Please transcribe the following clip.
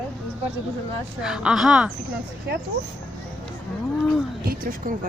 Jest bardzo dużo nasion kwitnących kwiatów i troszkę.